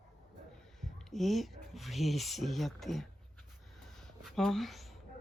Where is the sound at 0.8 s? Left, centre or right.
Centre.